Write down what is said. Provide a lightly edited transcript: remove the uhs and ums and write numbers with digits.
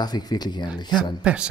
Darf ich wirklich ehrlich sein? Persze.